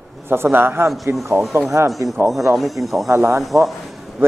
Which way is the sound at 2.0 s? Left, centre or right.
Right.